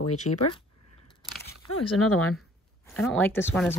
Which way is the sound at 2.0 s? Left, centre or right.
Left.